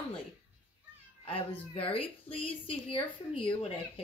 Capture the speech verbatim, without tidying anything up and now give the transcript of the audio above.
I was very pleased to hear from you when I picked.